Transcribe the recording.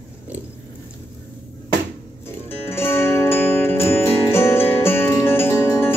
(no speech)